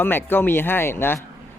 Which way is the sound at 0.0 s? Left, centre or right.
Left.